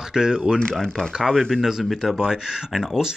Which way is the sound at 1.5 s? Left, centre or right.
Centre.